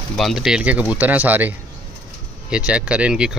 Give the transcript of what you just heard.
बंद टेल के कबूतर हैं सारे, ये चेक करें इनकी।